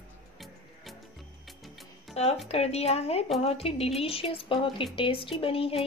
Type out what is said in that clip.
सर्व कर दिया है। बहुत ही डिलीशियस, बहुत ही टेस्टी बनी है।